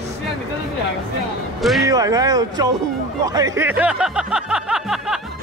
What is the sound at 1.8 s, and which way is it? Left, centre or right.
Speech, centre.